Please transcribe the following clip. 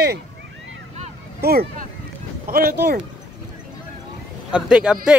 Tour. Ako na tour. Abtik, abtik.